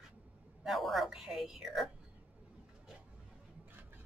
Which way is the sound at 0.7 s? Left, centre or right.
Centre.